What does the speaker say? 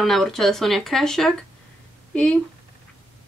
Una brocha de Sonia Kashuk y